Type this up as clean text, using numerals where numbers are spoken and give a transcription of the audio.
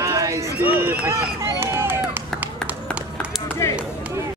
Nice, dude. High five.